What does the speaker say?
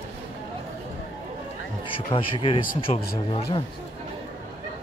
Bak şu karşıdaki resim çok güzel, gördün mü?